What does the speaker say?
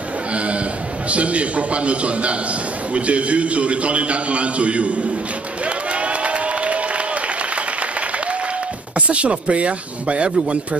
Send me a proper note on that with a view to returning that land to you. A session of prayer by everyone present.